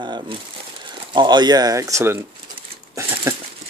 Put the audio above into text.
Oh yeah, excellent.